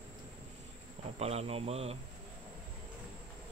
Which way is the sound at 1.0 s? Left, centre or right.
Right.